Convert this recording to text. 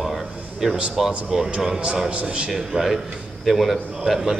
Are irresponsible or drunks or some shit, right? They want to bet money.